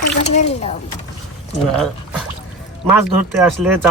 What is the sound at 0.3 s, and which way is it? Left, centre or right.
Speech, centre.